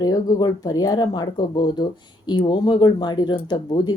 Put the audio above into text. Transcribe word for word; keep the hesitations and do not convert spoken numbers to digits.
ಪ್ರಯೋಗಗಳು ಪರಿಹಾರ ಮಾಡ್ಕೋಬೋದು. ಈ ಹೋಮಗಳು ಮಾಡಿರೋಂಥ ಬೂದಿ.